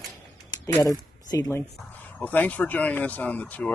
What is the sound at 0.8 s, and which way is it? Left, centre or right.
Speech, left.